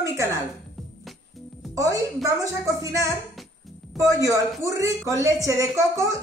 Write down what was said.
A mi canal. Hoy vamos a cocinar pollo al curry con leche de coco.